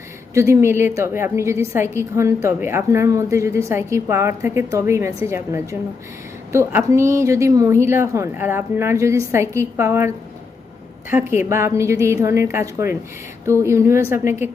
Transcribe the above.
যদি মেলে তবে, আপনি যদি সাইকিক হন তবে, আপনার মধ্যে যদি সাইকিক পাওয়ার থাকে তবেই মেসেজ আপনার জন্য। তো আপনি যদি মহিলা হন আর আপনার যদি সাইকিক পাওয়ার থাকে বা আপনি যদি এই ধরনের কাজ করেন, তো ইউনিভার্স আপনাকে